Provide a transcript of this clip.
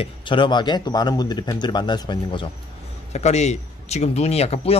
저렴하게 또 많은 분들이 뱀들을 만날 수가 있는 거죠. 색깔이 지금 눈이 약간 뿌연.